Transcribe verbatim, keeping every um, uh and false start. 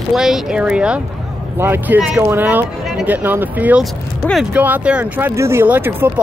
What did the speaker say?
Play area. A lot of kids going out and getting on the fields. We're gonna go out there and try to do the electric football.